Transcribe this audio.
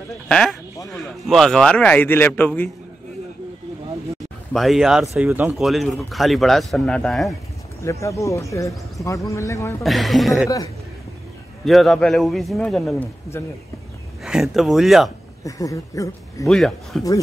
हैं? वो अखबार में आई थी लैपटॉप की। भाई यार सही बताऊँ, कॉलेज बिल्कुल खाली पड़ा है, सन्नाटा है। लैपटॉप वो स्मार्टफोन मिलने को है तो ये बता पहले ओबीसी में हो जनरल में? जनरल। तो भूल जा, भूल जा।